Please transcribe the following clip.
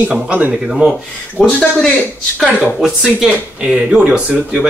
いかもわかんないんだけども、ご自宅でしっかりと落ち着いて、料理をするっていう場合。